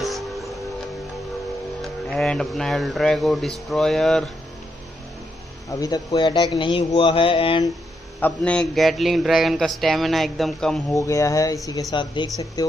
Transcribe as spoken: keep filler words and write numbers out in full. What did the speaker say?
And अपना एल्ड्रैगो destroyer, अभी तक कोई अटैक नहीं हुआ है। एंड अपने गैटलिंग ड्रैगन का स्टेमिना एकदम कम हो गया है। इसी के साथ देख सकते हो।